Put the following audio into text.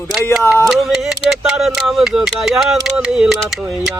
গাইয়া। তুমি যে তার নাম জোগাইয়া মনিলা তুইয়া।